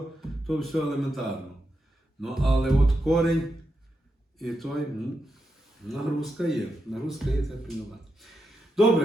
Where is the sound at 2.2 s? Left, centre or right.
Centre.